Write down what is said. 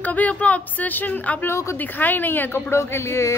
कभी अपना ऑब्सेशन आप लोगों को दिखा ही नहीं है कपड़ों के लिए।